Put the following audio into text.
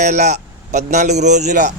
14 రోజుల.